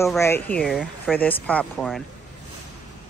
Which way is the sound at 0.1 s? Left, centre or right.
Centre.